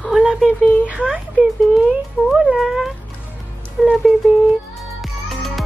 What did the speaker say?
Hola, baby. Hi, baby. Hola. Hola, baby.